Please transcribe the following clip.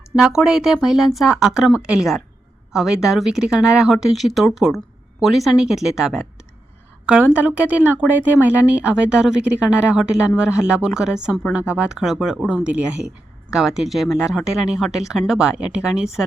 नाकोडे येथे महिलांचा आक्रमक एल्गार, अवैध दारू विक्री करणाऱ्या हॉटेलची तोडफोड, पोलिसांनी घेतले ताब्यात. कळवण तालुक्यातील नाकोडे येथे महिलांनी अवैध दारू विक्री करणाऱ्या हॉटेलांवर हल्लाबोल करत संपूर्ण गावात खळबळ उडवून दिली आहे. गावातील जय मल्हार हॉटेल आणि हॉटेल खंडोबा या ठिकाणी.